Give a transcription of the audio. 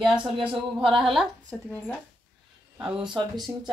Gas ହରିକା ସବୁ ଭରା ହେଲା, ସେଥିପାଇଁକା। ଆଉ ସର୍ଭିସିଂ।